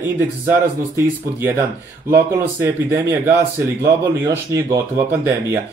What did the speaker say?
Indeks zaraznosti ispod 1. Lokalno se epidemija gasi, ali globalno još nije gotova pandemija.